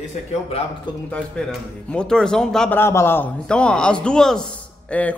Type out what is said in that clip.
Esse aqui é o brabo que todo mundo tava esperando, Rick. Motorzão da braba lá, ó. Então, ó, as duas...